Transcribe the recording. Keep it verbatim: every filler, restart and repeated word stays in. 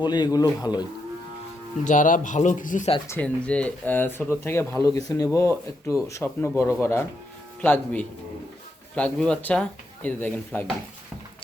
বলি এগুলো ভালোই। যারা ভালো কিছু চাচ্ছেন যে ছোটো থেকে ভালো কিছু নেব, একটু স্বপ্ন বড় করার, ফ্লেকভি ফ্লেকভি বাচ্চা, এই যে দেখেন ফ্লেকভি।